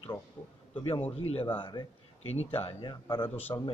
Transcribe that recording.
Purtroppo dobbiamo rilevare che in Italia, paradossalmente,